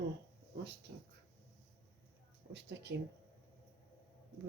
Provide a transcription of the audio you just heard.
О, ось так. Ось таким.